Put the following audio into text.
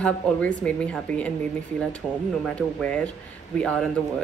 Have always made me happy and made me feel at home, no matter where we are in the world.